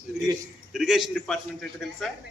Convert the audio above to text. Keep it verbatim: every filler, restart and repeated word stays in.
Irrigation department అంటే తెలుసా?